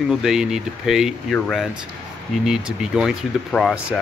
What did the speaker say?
Single day you need to pay your rent. You need to be going through the process.